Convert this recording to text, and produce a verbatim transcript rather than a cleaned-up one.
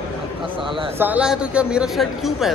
आपका साला है। साला है तो क्या मेरा शर्ट क्यों पहन?